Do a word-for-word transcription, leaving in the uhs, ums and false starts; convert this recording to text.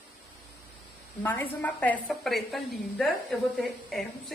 Mais uma peça preta linda. Eu vou ter, é, não sei.